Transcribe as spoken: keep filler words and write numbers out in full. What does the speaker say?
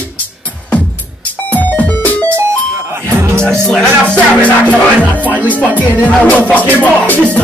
I hack and I slash and I stab and I cut. And I finally fuck it and I will fuck him up. This